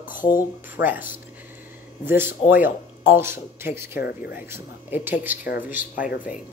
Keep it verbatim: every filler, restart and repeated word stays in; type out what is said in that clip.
Cold pressed. This oil also takes care of your eczema. It takes care of your spider veins.